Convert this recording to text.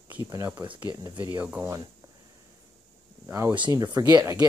Keeping up with getting the video going. I always seem to forget. I get